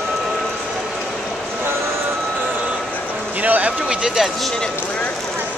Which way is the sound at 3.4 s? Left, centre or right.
Right.